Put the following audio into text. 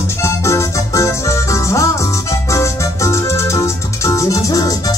Ajá. Y eso sí.